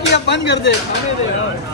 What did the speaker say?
अब बंद कर दे।